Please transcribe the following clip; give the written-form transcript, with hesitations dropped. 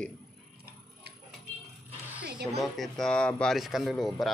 Coba kita bariskan dulu.